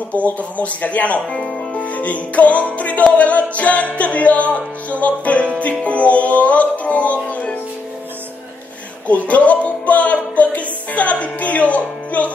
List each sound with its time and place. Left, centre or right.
0.1 s music: left
9.0 s music: left